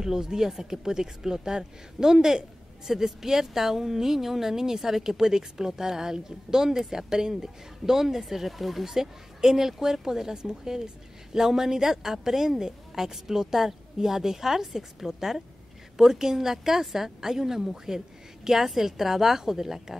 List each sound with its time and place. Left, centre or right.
0.0 s a woman's voice: centre